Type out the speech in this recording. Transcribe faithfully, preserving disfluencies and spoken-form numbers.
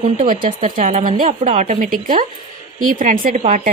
కుంటూ వచ్చేస్తారు చాలామంది. అప్పుడు ఆటోమేటిక్గా ఈ front side part.